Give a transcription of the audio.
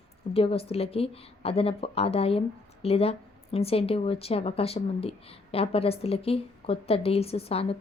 ఉద్యోగస్తులకి అదనపు ఆదాయం లేదా ఇన్సెంటివ్ వచ్చే అవకాశం ఉంది. వ్యాపారస్తులకి కొత్త డీల్స్.